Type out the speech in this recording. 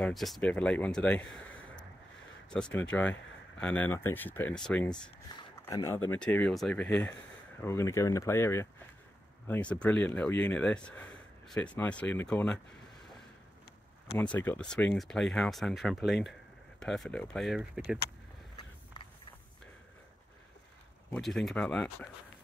So just a bit of a late one today. So that's going to dry. And then I think she's putting the swings and other materials over here. Are all going to go in the play area. I think it's a brilliant little unit, this. It fits nicely in the corner. And once they've got the swings, playhouse and trampoline, perfect little play area for the kids. What do you think about that?